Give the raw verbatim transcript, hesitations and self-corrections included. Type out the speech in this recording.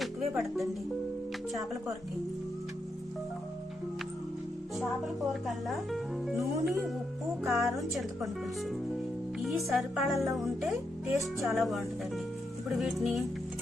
ఎక్కువే పడుతుందండి చేపల కూరకి. చేపల కూర కల్లా నూనె, ఉప్పు, కారం, చింతపండు పులుసు ఈ సరిపాళల్లో ఉంటే టేస్ట్ చాలా బాగుంటుందండి. ఇప్పుడు వీటిని.